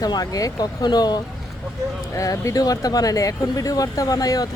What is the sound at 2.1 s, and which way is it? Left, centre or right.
Speech, left.